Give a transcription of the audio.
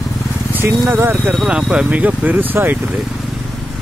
சின்னதாக இருக்கிறதுலாம் இப்போ மிக பெருசாகிட்டுது.